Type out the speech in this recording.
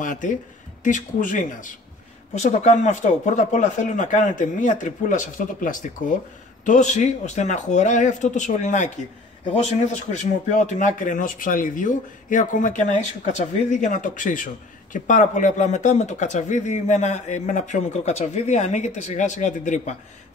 Κομμάτι της κουζίνας. Πώς θα το κάνουμε αυτό; Πρώτα απ' όλα θέλω να κάνετε μία τρυπούλα σε αυτό το πλαστικό, τόση ώστε να χωράει αυτό το σωληνάκι. Εγώ συνήθως χρησιμοποιώ την άκρη ενός ψαλιδιού ή ακόμα και ένα ίσιο κατσαβίδι για να το ξύσω. Και πάρα πολύ απλά μετά με το κατσαβίδι ή με ένα πιο μικρό κατσαβίδι ανοίγετε σιγά σιγά την τρύπα.